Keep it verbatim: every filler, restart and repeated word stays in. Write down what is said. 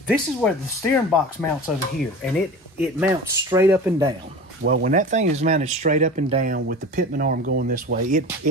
This is where the steering box mounts over here, and it, it mounts straight up and down. Well, when that thing is mounted straight up and down with the pitman arm going this way, it, it